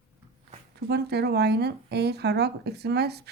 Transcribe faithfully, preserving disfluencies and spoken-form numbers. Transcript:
두 번째로 y는 a 가로 x.